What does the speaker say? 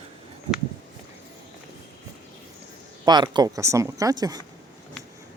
Парковка самокатів.